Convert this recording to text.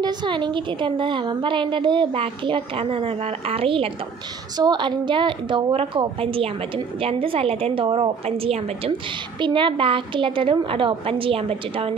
ഒരു സാധനം കിട്ടിയിട്ടുണ്ട്. അവൻ പറയേണ്ടത് ബാക്കിൽ വെക്കാമെന്നാണ്, അറിയില്ല കേട്ടോ. സോ അതിന്റെ ഡോറൊക്കെ ഓപ്പൺ ചെയ്യാൻ പറ്റും. രണ്ട് സ്ഥലത്തെയും ഡോർ ഓപ്പൺ ചെയ്യാൻ പറ്റും. പിന്നെ ബാക്കിലത്തതും അത് ഓപ്പൺ ചെയ്യാൻ പറ്റും കേട്ടോ. അവന്റെ.